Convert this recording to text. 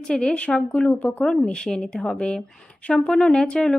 চেড়ে সবগুলো উপকরণ মিশিয়ে নিতে হবে। সম্পূর্ণ ন্যাচারাল।